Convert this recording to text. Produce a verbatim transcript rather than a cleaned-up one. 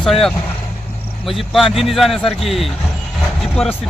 पावसाळ्यात म्हणजे पांदिनी जाण्यासारखी जी परिस्थिती.